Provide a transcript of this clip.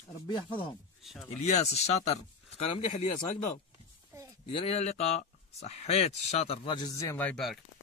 ربي يحفظهم. الياس الشاطر، تقرا مليح الياس هكذا. إلى اللقاء. صحيت الشاطر، الراجل الزين، الله يبارك.